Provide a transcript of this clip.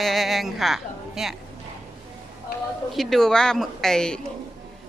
งค่ะ เนี่ย คิดดูว่าไอ